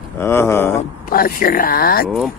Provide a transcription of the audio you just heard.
Ага. Вот, пожрать. О,